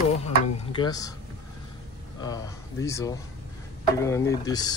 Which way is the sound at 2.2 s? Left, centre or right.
Centre.